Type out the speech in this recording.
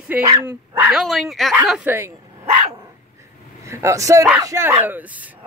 Thing yelling at nothing. Outside of shadows.